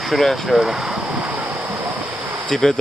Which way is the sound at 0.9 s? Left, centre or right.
Right.